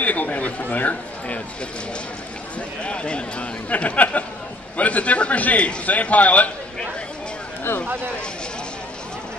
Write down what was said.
Vehicle may look familiar. Yeah, it's different. Same design. But it's a different machine, same pilot. Oh.